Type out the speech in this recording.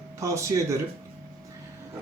Tavsiye ederim.